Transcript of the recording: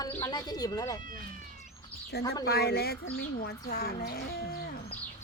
มันน่าจะอิ่มแล้วแหละ ฉันจะไปแล้ว ฉันไม่หัวซาแล้ว